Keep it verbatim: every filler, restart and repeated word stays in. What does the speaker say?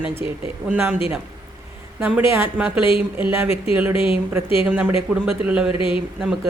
ചെയ്യട്ടെ. ഒന്നാം ദിനം. നമ്മുടെ ആത്മാക്കളെയും എല്ലാ വ്യക്തികളുടെയും, പ്രത്യേകം നമ്മുടെ കുടുംബത്തിലുള്ളവരുടെയും നമുക്ക്.